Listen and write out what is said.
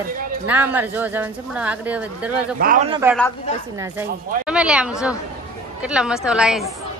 ના, અમારે જોવા જવાનું છે, પણ આગળ હવે દરવાજો ખુલે ને પછી ના જઈએ. તમે લે, આમ જો કેટલા મસ્ત ઓલા.